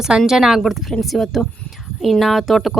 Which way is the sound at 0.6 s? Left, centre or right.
Centre.